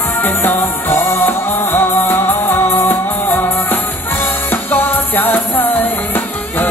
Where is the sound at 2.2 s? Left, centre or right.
Left.